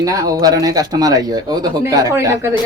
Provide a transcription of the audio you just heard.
না, ও কারণে কাস্টমার আইয়। ও দেখউক্কা আরেকটা।